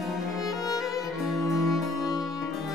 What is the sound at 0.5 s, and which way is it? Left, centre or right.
Music, centre.